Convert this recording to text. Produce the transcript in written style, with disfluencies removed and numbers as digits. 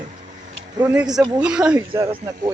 Про них забувають зараз на.